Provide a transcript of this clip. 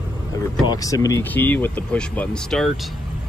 Have your proximity key with the push button start.